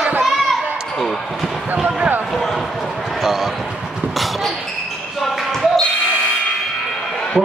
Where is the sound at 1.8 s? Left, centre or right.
Centre.